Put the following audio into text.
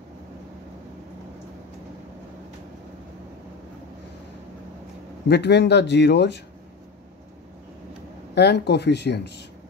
Between the zeros and coefficients.